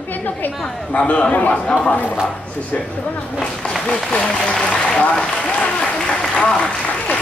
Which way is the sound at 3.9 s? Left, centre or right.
Left.